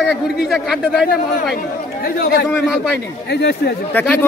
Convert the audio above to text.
গুড় দিয়েছে, কাটতে দেয় না, মাল পাইনি, সময় মাল পাইনি। তা কি?